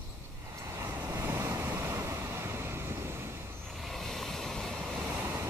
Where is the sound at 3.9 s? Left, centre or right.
Centre.